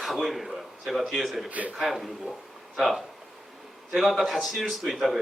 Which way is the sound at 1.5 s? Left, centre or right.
Right.